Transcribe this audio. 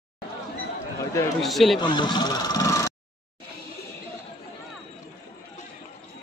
कैसे लेखा मस्त बा।